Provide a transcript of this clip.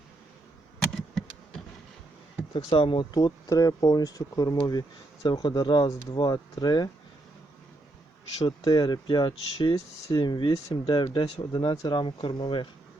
Так само тут три повністю кормові. Це виходить раз, два, три, 4, 5, 6, 7, 8, 9, 10, 11 рамок кормових.